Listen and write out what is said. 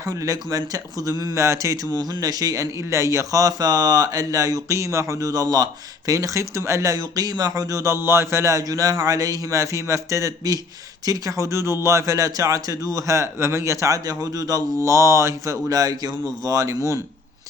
Lekum en te'khudhu mimma ateytumuhunne şey'en illa yekhafa alla yuqima hududallah. Fe in khiftum alla yuqima hududallah fela cunaha aleyhima fîmâ iftedet bih. Tilke hududullah fela ta'teduha ve men yeta'adde hududallahi fe ulaike humuz zalimun.